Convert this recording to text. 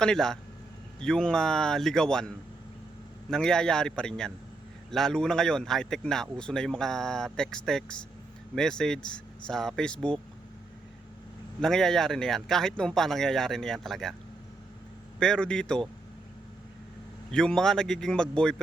Kanila, yung ligawan, nangyayari pa rin yan. Lalo na ngayon, high-tech na, uso na yung mga text-text, message sa Facebook. Nangyayari na yan. Kahit noon pa, nangyayari na yan talaga. Pero dito, yung mga nagiging mag-boyfriend